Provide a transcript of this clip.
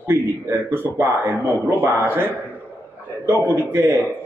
Quindi questo qua è il modulo base, dopodiché.